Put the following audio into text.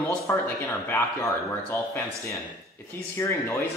Most part, like in our backyard where it's all fenced in, if he's hearing noises,